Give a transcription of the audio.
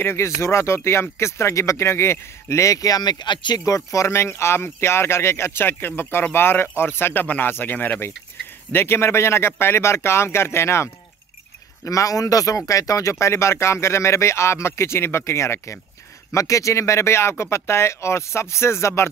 की ज़रूरत होती है, हम किस तरह की बकरियों की लेके हम एक अच्छी गोट फार्मिंग हम तैयार करके एक अच्छा कारोबार और सेटअप बना सकें। मेरे भाई देखिए मेरे भाई, अगर पहली बार काम करते हैं ना, मैं उन दोस्तों को कहता हूँ जो पहली बार काम करते हैं, मेरे भाई आप मक्खी चीनी बकरियाँ रखें। मक्खी चीनी मेरे भाई आपको पता है और सबसे ज़बरदस्त।